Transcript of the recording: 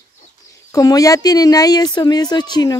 Como ya tienen ahí eso, mire esos chinos.